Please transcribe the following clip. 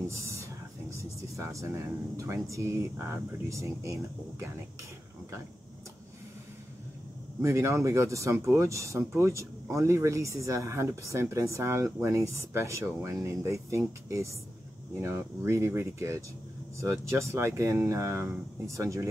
I think since 2020, are producing in organic. Okay. Moving on, we go to Son Puig. Son Puig only releases 100% Prensal when it's special, when they think it's, you know, really, really good. So just like in San Julià.